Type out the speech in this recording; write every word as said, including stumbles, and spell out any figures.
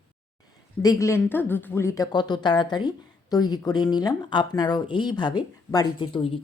দেখলেন তো দুধ পুলিটা কত তাড়াতাড়ি তৈরি করে নিলাম। আপনারাও এইভাবে বাড়িতে তৈরি।